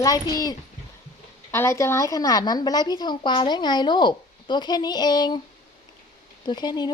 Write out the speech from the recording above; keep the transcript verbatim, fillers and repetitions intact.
ไล่พี่ อะไรจะร้ายขนาดนั้นไปไล่พี่ทองกวาวได้ไงลูก ตัวแค่นี้เอง ตัวแค่นี้